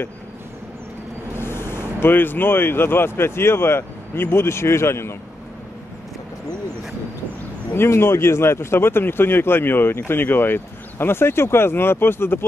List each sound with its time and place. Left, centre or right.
1.4 s speech: left
7.7 s speech: left